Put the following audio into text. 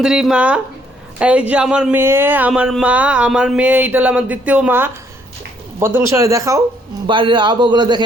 মা, এই যে আমার মেয়ে, আমার মা, আমার মেয়ে, এটা হলো আমার দ্বিতীয় মা। বদল সরে দেখাও, বাড়ির আবহাওয়াগুলো দেখাই।